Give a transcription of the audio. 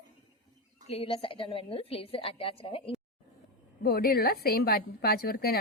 Sleeveless ആയിട്ടാണ് വരുന്നത്. Sleeves attached ആണ്. ബോഡിയിലുള്ള same patch work.